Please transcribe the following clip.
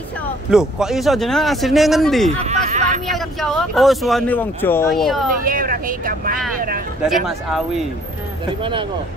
Loh, kok iso jenengan asline ngendi? Apa suami orang Jawa? Oh, suami wong Jawa. Oh, iya. Dari Mas Awi. Dari mana kok?